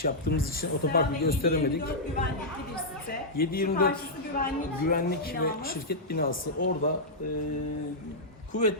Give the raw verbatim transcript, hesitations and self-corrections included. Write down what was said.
Yaptığımız için otoparkı gösteremedik. Güvenlikli bir site. yedi yirmi dört Karşısı güvenlik, güvenlik ve binamız. şirket binası orada e, kuvvet.